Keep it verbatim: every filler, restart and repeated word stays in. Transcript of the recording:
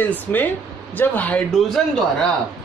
में जब हाइड्रोजन द्वारा।